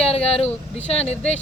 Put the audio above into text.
గారు దిశానిర్దేశం.